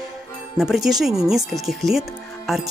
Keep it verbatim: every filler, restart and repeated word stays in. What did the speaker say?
На протяжении нескольких лет.